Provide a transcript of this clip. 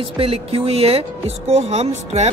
इस पे लिखी हुई है, इसको हम स्ट्रैप।